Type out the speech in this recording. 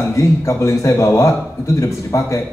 Canggih, kabel yang saya bawa itu tidak bisa dipakai.